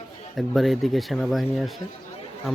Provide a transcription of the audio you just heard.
একবার এদিকে সেনাবাহিনী আসে।